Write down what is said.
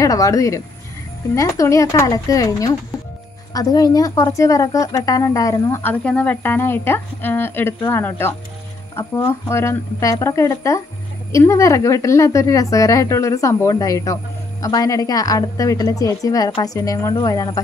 ഇടപാട് തീരും. പിന്നെ തുണിയൊക്കെ അലക്ക് കഴിഞ്ഞു. അത് കഴിഞ്ഞ് കുറച്ച് വിറക് വെട്ടാനുണ്ടായിരുന്നു. അതൊക്കെ ഒന്ന് വെട്ടാനായിട്ട് എടുത്തതാണ് കേട്ടോ. അപ്പോൾ ഓരോ പേപ്പറൊക്കെ എടുത്ത് ഇന്ന് വിറക് വെട്ടലിനകത്തൊരു രസകരമായിട്ടുള്ളൊരു സംഭവം ഉണ്ടായി കേട്ടോ. അപ്പോൾ അതിനിടയ്ക്ക് അടുത്ത വീട്ടിലെ ചേച്ചി വേറെ പശുവിനെയും കൊണ്ട് പോയതാണ്.